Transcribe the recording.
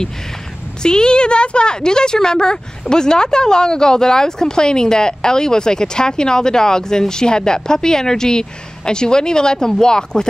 See, that's what, do you guys remember? It was not that long ago that I was complaining that Ellie was like attacking all the dogs and she had that puppy energy and she wouldn't even let them walk.